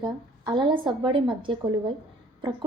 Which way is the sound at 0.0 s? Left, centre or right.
Centre.